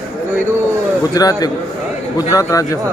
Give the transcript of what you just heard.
So ಇದು ಗುಜರಾತ್ ರಾಜ್ಯ sir.